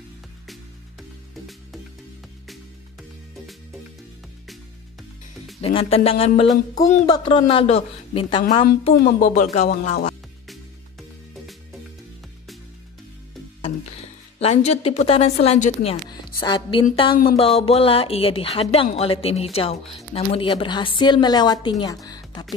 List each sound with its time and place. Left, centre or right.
2.4 s music: centre
5.8 s a woman's voice: left
8.9 s a woman's voice: left
10.5 s music: centre
14.4 s a woman's voice: left